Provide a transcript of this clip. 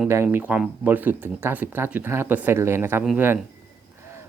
แดงมีความบริสุทธิ์ถึง 99.5%เลยนะครับเพื่อนๆ